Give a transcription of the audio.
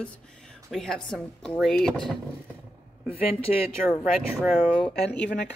We have some great vintage or retro and even a